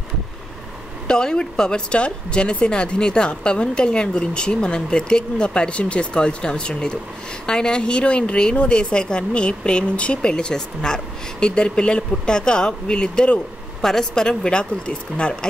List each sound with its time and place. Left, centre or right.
1.0 s speech: centre
13.7 s a woman's voice: centre